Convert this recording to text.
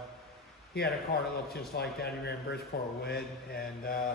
He had a car that looked just like that. He ran Bridgeport Wood, and